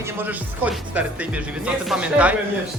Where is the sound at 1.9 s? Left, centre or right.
Centre.